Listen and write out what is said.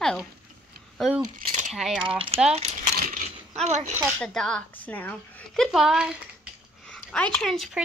Oh. Okay, Arthur. I work at the docks now. Goodbye. I